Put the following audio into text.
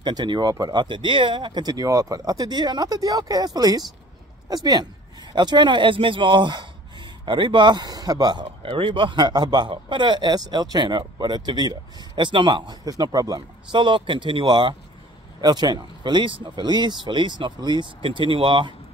Continuar por otro día, continuar por otro día, and otro día, ok, es feliz. Es bien. El entreno es mismo arriba, abajo, arriba, abajo. Pero es el entreno para tu vida. Es normal, es no problema. Solo continuar el entreno. Feliz, no feliz, feliz, no feliz. Continuar.